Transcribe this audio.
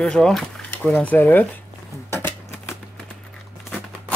Vi se hvordan den ser ut.